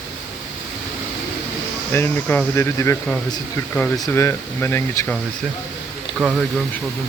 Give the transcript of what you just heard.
En ünlü kahveleri Dibek kahvesi, Türk kahvesi ve Menengiç kahvesi. Kahve görmüş olduğunuz